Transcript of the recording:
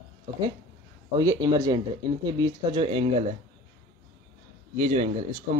okay, और ये emergent ray, इनके बीच का जो एंगल है, ये जो एंगल, इसको हम